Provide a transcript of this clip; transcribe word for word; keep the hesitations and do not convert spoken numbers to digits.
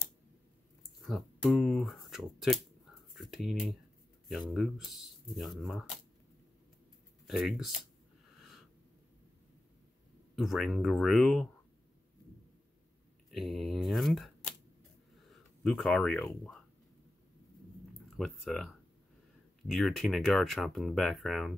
Boo, Joltik, Dratini, Yungoos, Yanma, Eggs, Rangaroo, and Lucario with the Giratina Garchomp in the background.